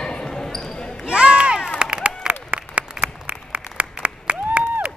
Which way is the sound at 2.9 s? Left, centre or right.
Right.